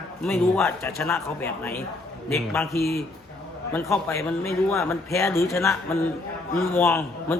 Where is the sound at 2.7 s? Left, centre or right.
Left.